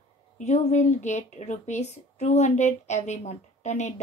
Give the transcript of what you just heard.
You will get ₹200 every month. તને.